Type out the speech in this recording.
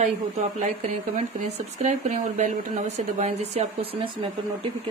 आई हो तो आप लाइक करें, कमेंट करें, सब्सक्राइब करें और बेल बटन अवश्य दबाएं, जिससे आपको समय समय पर नोटिफिकेशन।